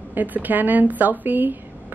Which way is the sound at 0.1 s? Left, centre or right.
Right.